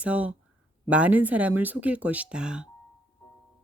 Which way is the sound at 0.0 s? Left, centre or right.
Centre.